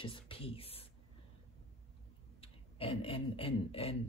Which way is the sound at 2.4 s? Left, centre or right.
Centre.